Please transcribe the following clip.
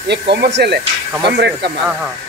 ये कमर्शियल है, कम रेट का माल। हाँ।